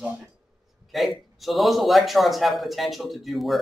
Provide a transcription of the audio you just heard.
on it. Okay, so those electrons have potential to do work.